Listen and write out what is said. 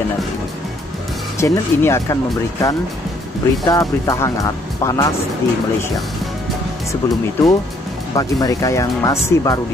Channel ini. Channel ini akan memberikan berita-berita hangat panas di Malaysia. Sebelum itu, bagi mereka yang masih baru di